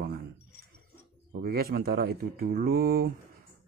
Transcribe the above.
Ruangan. Oke guys, sementara itu dulu.